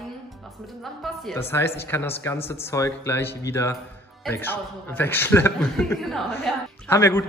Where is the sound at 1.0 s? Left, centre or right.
Centre.